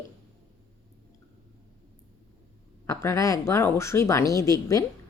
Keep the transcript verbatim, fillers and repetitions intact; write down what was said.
আপনারা একবার অবশ্যই বানিয়ে দেখবেন।